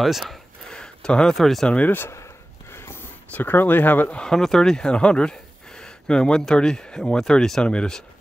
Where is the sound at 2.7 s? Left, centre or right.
Left.